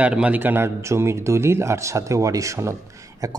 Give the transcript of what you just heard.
আর মালিকানার জমির দলিল আর সাথে ওয়ারিশ সনদ। এক।